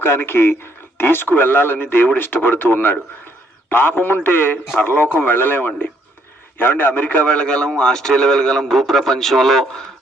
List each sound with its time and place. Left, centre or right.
0.0 s a man's voice: left; by 9.8 s centre